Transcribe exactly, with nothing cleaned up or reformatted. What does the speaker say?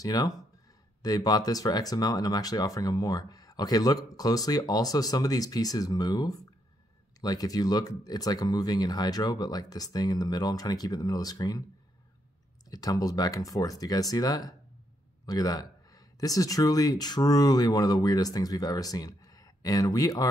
You know, they bought this for X amount and I'm actually offering them more. Okay, look closely. Also, some of these pieces move. Like if you look, it's like a moving enhydro, but like this thing in the middle, I'm trying to keep it in the middle of the screen. It tumbles back and forth. Do you guys see that? Look at that. This is truly, truly one of the weirdest things we've ever seen. And we are